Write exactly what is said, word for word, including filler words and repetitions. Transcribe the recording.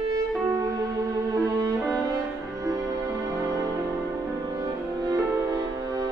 (no speech)